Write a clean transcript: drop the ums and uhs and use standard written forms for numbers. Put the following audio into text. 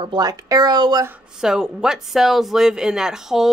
Black arrow. So what cells live in that hole?